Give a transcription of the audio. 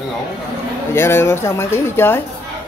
Vậy là sao mang tiếng đi chơi?